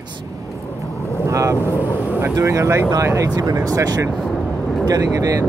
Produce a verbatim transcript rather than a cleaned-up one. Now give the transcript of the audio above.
Um, I'm doing a late night eighty minute session, getting it in.